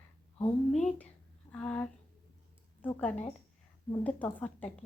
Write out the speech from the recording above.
Homemade আর দোকানের মধ্যে তফাৎটা কী?